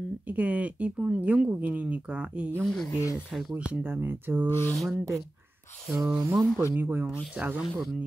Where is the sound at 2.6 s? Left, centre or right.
Centre.